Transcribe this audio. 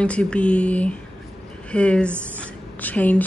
To be his change.